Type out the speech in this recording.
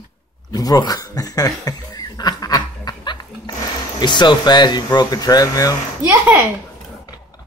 You broke. It's so fast you broke a treadmill? Yeah.